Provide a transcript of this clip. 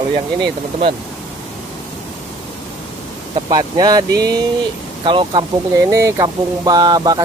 Kalau yang ini teman-teman, tepatnya di, kalau kampungnya ini Kampung Babakan.